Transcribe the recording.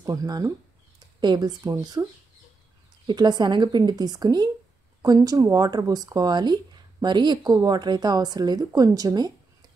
తీసుకుంటున్నాను, table spoons. ఇట్లా శనగపిండి తీసుకుని కొంచెం వాటర్ పోసుకోవాలి. మరీ ఎక్కువ వాటర్ అయితే అవసరం లేదు, కొంచెమే.